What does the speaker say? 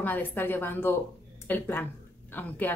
De estar llevando el plan, aunque.